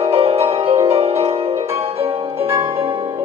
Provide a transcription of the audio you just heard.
(no speech)